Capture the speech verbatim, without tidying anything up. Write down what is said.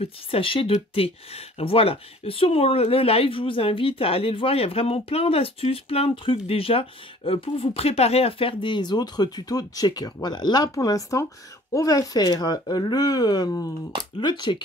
Petit sachet de thé. Voilà. Sur mon, le live, je vous invite à aller le voir. Il y a vraiment plein d'astuces, plein de trucs déjà euh, pour vous préparer à faire des autres tutos checker. Voilà. Là, pour l'instant, on va faire le, euh, le checker.